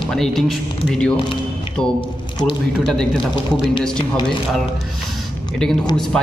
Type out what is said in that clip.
মানে eating video. তো পুরো ভিডিওটা দেখতে থাকো, খুব ইন্টারেস্টিং হবে। আর এটা কিন্তু খুব।